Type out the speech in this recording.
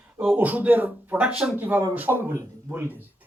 ওষুধের প্রোডাকশন কীভাবে হবে, সবই বলে দিয়েছে।